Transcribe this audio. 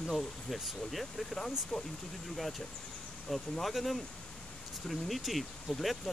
Vesolje prehransko in tudi drugače. Pomaga nam spremeniti pogled na